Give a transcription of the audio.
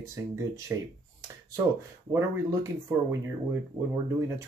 It's in good shape. So what are we looking for when we're doing a